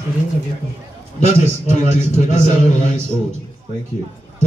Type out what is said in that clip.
That is all right. 27 years old. Thank you.